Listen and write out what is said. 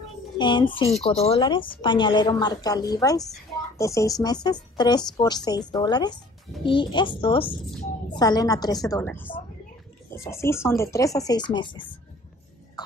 En $5. Pañalero marca Levi's de 6 meses, 3 por $6. Y estos salen a $13. Es así, son de 3 a 6 meses.